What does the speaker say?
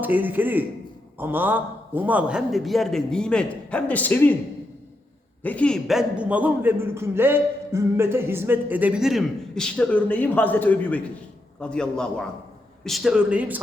Tehlikeli. Ama o mal hem de bir yerde nimet hem de sevin. Peki ben bu malım ve mülkümle ümmete hizmet edebilirim. İşte örneğim Hazreti Ebu Bekir radıyallahu anh. İşte örneğim.